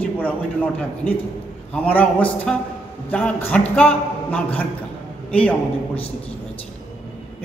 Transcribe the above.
Tripura we do not have anything. हमारा অবস্থা না ঘাট কা না ঘর কা, এই আমাদের পরিস্থিতি রয়েছে।